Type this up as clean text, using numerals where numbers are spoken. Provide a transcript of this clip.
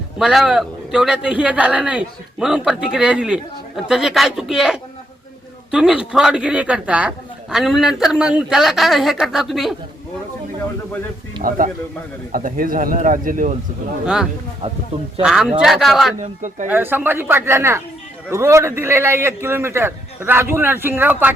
मला तेवढ्यात हे झालं नाही म्हणून प्रतिक्रिया दिली. त्याची काय चुकी आहे? तुम्हीच फ्रॉडगिरी करता आणि मग नंतर मग त्याला काय हे करता तुम्ही? आता आता हे झालं राज्य लेवलचं. हा. आता तुमच्या आमच्या गावात नेमकं काही संभाजी पाटलांना रोड दिलेला आहे 1 किलोमीटर, राजू नरसिंगराव पाटील.